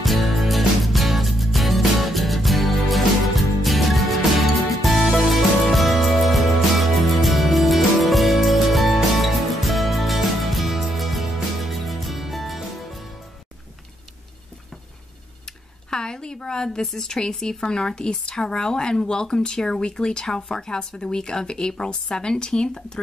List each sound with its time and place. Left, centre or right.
0.0 s music: centre
15.9 s a sound: left
17.2 s a woman's voice: left